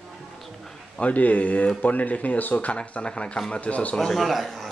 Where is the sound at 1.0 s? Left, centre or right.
Left.